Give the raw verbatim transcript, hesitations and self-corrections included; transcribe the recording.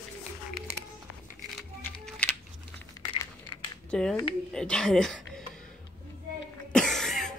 Then,